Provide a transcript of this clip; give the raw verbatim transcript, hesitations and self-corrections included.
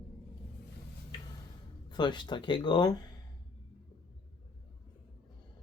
Coś takiego.